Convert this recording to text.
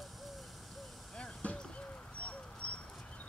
There.